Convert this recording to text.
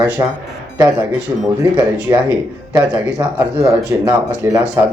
नकाशा, त्या जागेची मोजणी करायची आहे त्या जागेचा अर्जदाराचे नाव असलेला सात.